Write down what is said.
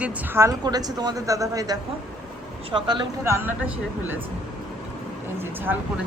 ঝাল করেছে তোমাদের দাদাভাই, দেখো সকালে উঠে রান্নাটা সেরে ফেলেছে। এই যে ঝাল করেছে।